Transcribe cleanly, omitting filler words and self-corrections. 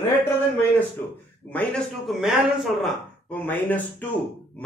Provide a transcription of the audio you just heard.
Greater than -2, -2க்கு மேலன்னு சொல்றான். இப்போ -2.